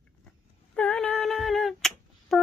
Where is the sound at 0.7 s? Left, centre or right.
Centre.